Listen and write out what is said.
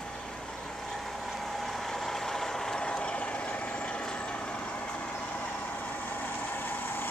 (no speech)